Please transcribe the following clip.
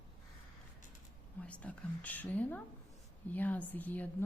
Ось таким чином я з'єдную.